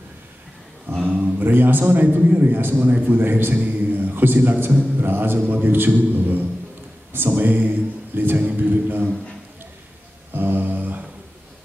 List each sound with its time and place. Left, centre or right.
0.8 s a sound: right
1.4 s a man's voice: right
10.3 s mantra: right